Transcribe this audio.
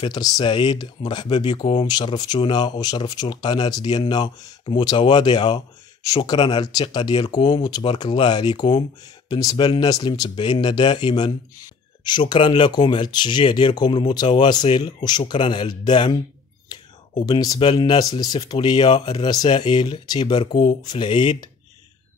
الفطر السعيد. مرحبا بكم، شرفتونا وشرفتوا القناة ديالنا المتواضعة. شكرا على الثقة ديالكم وتبارك الله عليكم. بالنسبة للناس اللي متبعينا دائما، شكرا لكم على التشجيع ديالكم المتواصل وشكرا على الدعم. وبالنسبة للناس اللي صيفطوا لي الرسائل تيباركوا في العيد.